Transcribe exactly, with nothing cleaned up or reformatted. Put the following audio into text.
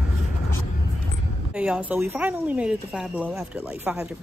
Hey y'all, so we finally made it to Five Below after like five different